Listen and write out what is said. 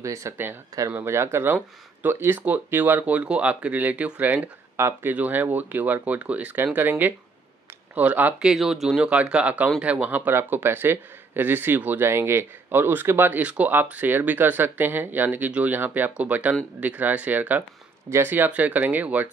भेज सकते हैं। खैर मैं मजाक कर रहा हूँ। तो इस QR code को आपके रिलेटिव फ्रेंड आपके जो हैं वो QR code को स्कैन करेंगे और आपके जो जूनियो कार्ड का अकाउंट है वहाँ पर आपको पैसे रिसीव हो जाएंगे। और उसके बाद इसको आप शेयर भी कर सकते हैं, यानी कि जो यहाँ पे आपको बटन दिख रहा है शेयर का, जैसे ही आप शेयर करेंगे।